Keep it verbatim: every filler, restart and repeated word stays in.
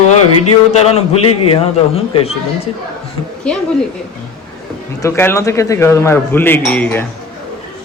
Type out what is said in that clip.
હવે વિડીયો ઉતારવાનું ભૂલી ગઈ. હા, તો હું કહીશું બંસી? ક્યાં ભૂલી ગઈ? તું કાલ નહોતી કહેતી કે હવે મારે ભૂલી ગઈ કે?